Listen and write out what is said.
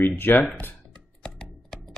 Reject.